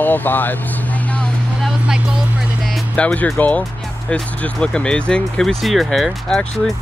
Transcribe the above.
All vibes. I know. Well, that was my goal for the day. That was your goal? Yeah. Is to just look amazing. Can we see your hair, actually?